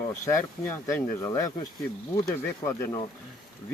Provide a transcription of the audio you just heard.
Серпня, День Незалежності, буде викладено.